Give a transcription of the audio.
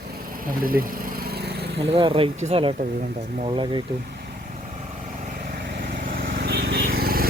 കണ്ടില്ലേ, നല്ല വെറൈറ്റി സ്ഥലം കേട്ടോ ഇത്. കണ്ടോ മുകളിലൊക്കെ ആയിട്ട്.